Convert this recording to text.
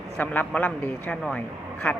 สำหรับหมอลำเดชาน้อยคัด